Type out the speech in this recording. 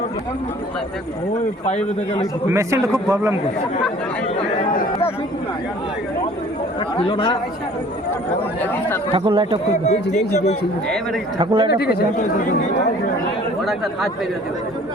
ওই পাইপে থেকে। মেশিনটা খুব প্রবলেম করছে। ঠাকুর, লাইট অফ করে। ঠাকুর, লাইট অফ করে।